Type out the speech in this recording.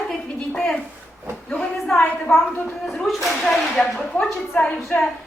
Як відійти. Ну ви не знаєте, вам тут незручно вже, і якби хочеться, і вже.